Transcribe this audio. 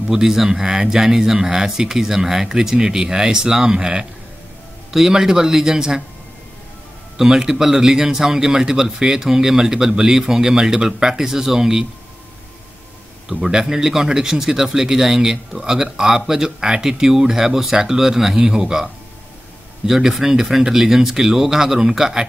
Buddhism है, Jainism है, Sikhism है, क्रिश्चियनिटी है, इस्लाम है, तो ये मल्टीपल रिलीजन्स हैं। तो मल्टीपल रिलीजन्स हैं, उनके मल्टीपल फेथ होंगे, मल्टीपल बिलीफ होंगे, मल्टीपल प्रैक्टिसेस होंगी, तो वो डेफिनेटली कॉन्ट्रडिक्शंस की तरफ लेके जाएंगे। तो अगर आपका जो एटीट्यूड है वो सेकुलर नहीं होगा, जो different different religions के लोग हैं अगर उनका।